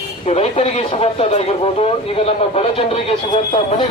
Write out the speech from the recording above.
ರೈತರಿಗೆ ಸಿಗುವಂತದ್ದಾಗಿರ್ಬೋದು, ಈಗ ನಮ್ಮ ಬಡ ಜನರಿಗೆ ಸಿಗುವಂತ ಮನೆ.